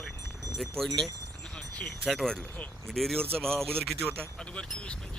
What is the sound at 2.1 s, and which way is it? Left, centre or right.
Speech, centre.